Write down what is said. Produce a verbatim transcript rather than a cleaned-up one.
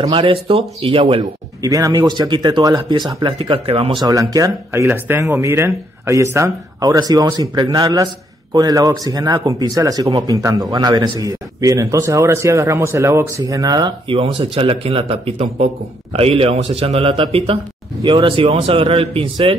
Armar esto y ya vuelvo. Y bien amigos, ya quité todas las piezas plásticas que vamos a blanquear. Ahí las tengo, miren, ahí están. Ahora sí vamos a impregnarlas con el agua oxigenada con pincel, así como pintando. Van a ver enseguida. Bien, entonces ahora sí agarramos el agua oxigenada y vamos a echarle aquí en la tapita un poco. Ahí le vamos echando en la tapita. Y ahora sí vamos a agarrar el pincel.